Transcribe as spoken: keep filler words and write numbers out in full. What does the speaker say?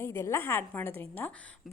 ಇದೆಲ್ಲ ಆ್ಯಡ್ ಮಾಡೋದ್ರಿಂದ.